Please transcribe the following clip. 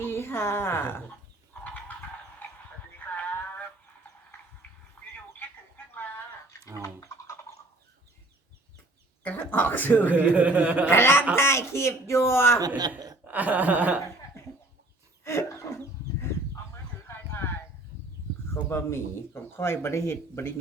ค่ะ สวัสดีครับ อยู่ๆ คิดถึงขึ้นมา เอา กำลังออกสื่อ กำลังถ่ายคลิปอยู่ เอามือถือใครถ่าย ของบ่มี ของข้อยบ่ได้เฮ็ด บ่ได้